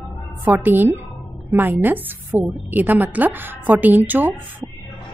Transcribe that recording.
14 مائنس 4۔ ایہدا مطلب 14 چوں۔